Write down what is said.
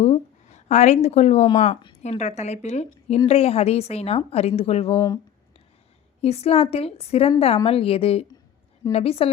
அறிந்து கொள்வோமா என்ற தலைப்பில் இன்றைய ஹதீஸை நாம் அறிந்து கொள்வோம். இஸ்லாத்தில் சிறந்த அமல் எது? நபி.